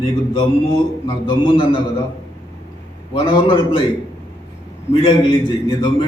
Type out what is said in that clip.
నీకు దమ్ము, నాకు దమ్ము ఉందన్నావు కదా, 1 అవర్లో రిప్లై మీడియాకి రిలీజ్ చేయి. నీ దమ్ము.